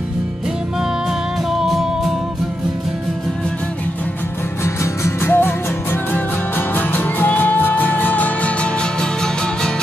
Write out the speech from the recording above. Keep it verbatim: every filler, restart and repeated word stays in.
Himmelen over.